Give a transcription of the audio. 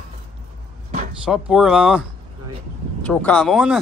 Só pôr lá, ó. Trocar a lona.